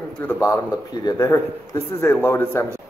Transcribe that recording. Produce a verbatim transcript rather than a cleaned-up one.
Through the bottom of the pita there, this is a loaded sandwich.